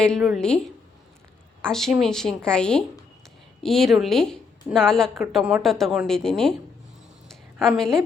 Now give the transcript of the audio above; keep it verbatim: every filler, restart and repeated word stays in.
ಬೆಳ್ಳುಳ್ಳಿ, ಹಸಿಮೆಣ್ಸಿನ್ಕಾಯಿ, ಈರುಳ್ಳಿ, ನಾಲ್ಕು ಟೊಮೊಟೊ ತೊಗೊಂಡಿದ್ದೀನಿ. ಆಮೇಲೆ.